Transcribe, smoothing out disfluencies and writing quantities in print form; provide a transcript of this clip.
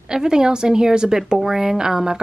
Everything else in here is a bit boring. I've